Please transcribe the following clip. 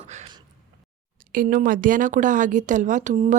ಇನ್ನು ಮಧ್ಯಾಹ್ನ ಕೂಡ ಆಗಿತ್ತಲ್ವ, ತುಂಬ.